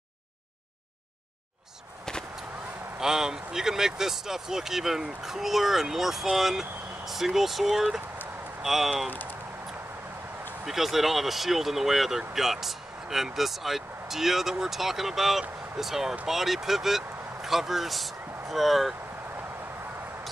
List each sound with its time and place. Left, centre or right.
3.0 s speech: centre
9.1 s a sound: left
10.6 s speech: centre